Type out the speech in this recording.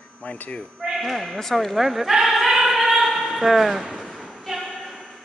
Mine too. Yeah, that's how we learned it. The.